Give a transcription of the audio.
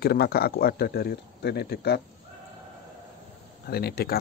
Maka Aku Ada dari Rene Descartes. Rene Descartes.